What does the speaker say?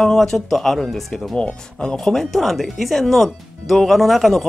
安はちょっとあるんですけども、コメント欄で以前の動画の中のコ